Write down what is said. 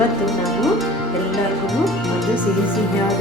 ಇವತ್ತು ನಾನು ಎಲ್ಲರಿಗೂ ಒಂದು ಸಿಹಿ ಸಿಹಿಯಾದ.